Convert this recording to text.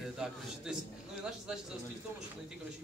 Да, коротше, то есть, ну і наша задача зараз стоїть в тому, щоб знайти, коротше,